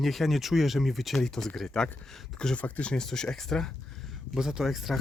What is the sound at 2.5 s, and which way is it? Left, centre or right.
Speech, left.